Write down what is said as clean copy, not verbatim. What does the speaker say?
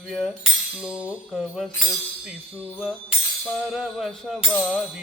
ಲೋಕವ ಸೃಷ್ಟಿಸುವ ಪರವಶವಾದಿ.